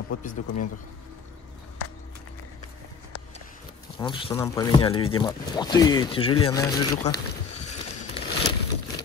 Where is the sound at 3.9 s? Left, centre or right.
Centre.